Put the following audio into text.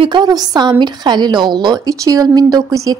Vüqarov Samir Xəliloğlu 3 iyul 1970.